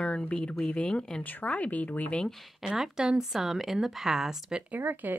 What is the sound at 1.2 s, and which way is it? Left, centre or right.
Speech, left.